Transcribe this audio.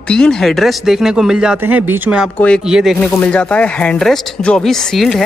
3 headrest देखने को मिल जाते हैं, बीच में आपको एक ये देखने को मिल जाता है हैंडरेस्ट जो अभी सील्ड है।